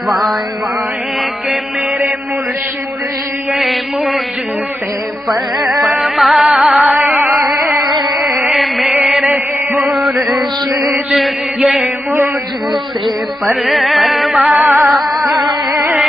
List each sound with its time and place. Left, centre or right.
0.1 s music: centre
3.5 s mantra: centre
5.8 s music: centre
7.2 s music: right
8.1 s chant: centre
9.8 s music: centre
11.1 s music: centre
13.0 s music: centre
15.7 s a sound: right